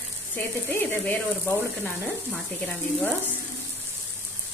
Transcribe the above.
சேர்த்துட்டு இதை வேற ஒரு பவுலுக்கு நான் மாற்றிக்கிறேன் வியூவர்ஸ்.